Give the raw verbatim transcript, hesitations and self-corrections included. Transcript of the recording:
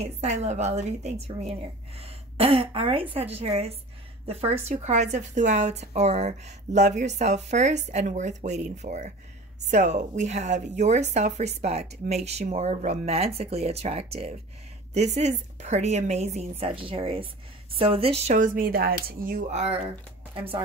I love all of you. Thanks for being here. All right, Sagittarius. The first two cards that flew out are Love Yourself First and Worth Waiting For. So we have your self-respect makes you more romantically attractive. This is pretty amazing, Sagittarius. So this shows me that you are, I'm sorry.